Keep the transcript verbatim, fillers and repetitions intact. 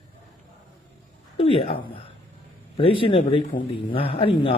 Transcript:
သူ့ရဲ့အောက်မှာ brake ရှစ်နဲ့ brake ခွန်ဒီငါးအဲ့ဒီငါး။